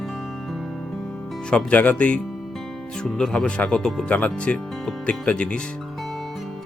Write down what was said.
সব জায়গাতেই সুন্দরভাবে স্বাগত জানাচ্ছে প্রত্যেকটা জিনিস।